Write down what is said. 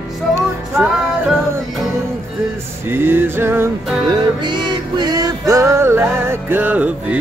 So tired of the indecision, buried with the lack of.